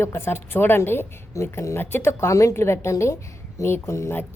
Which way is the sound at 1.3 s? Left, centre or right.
Left.